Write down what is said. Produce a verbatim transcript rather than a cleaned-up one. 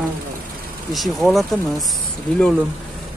Eshik holatimiz linoleum.